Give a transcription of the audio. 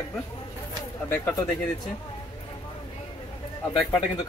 আর back পার্টটাও দেখিয়ে দিচ্ছি। আর back পার্টটা কিন্তু।